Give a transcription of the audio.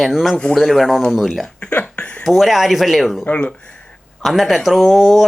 എണ്ണം കൂടുതൽ വേണമെന്നൊന്നുമില്ല. ഇപ്പോൾ ഒരു ആരിഫല്ലേ ഉള്ളൂ. എന്നിട്ട് എത്രയോ.